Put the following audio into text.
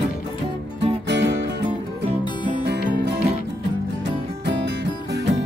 (no speech)